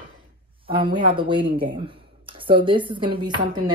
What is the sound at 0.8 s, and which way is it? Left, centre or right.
Speech, right.